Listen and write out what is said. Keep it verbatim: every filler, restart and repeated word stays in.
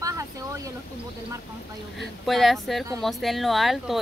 Paja se oye los tumbos del mar cuando está lloviendo. Puede ser como esté en lo alto.